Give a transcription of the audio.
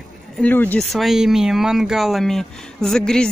Люди своими мангалами загрязняют.